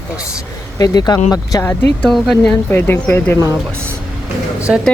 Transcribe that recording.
Boss. Pwede kang magtsaa dito, ganyan. Pwedeng pwede, mga boss. So ito.